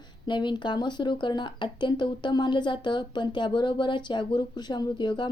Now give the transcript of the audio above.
नवीन कामं सुरू करणं अत्यंत उत्तम मानलं जातं. पण त्याबरोबरच या गुरुपुरुषामृत योगा.